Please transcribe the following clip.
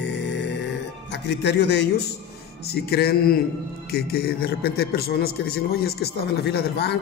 A criterio de ellos, si creen que de repente hay personas que dicen, oye, es que estaba en la fila del banco.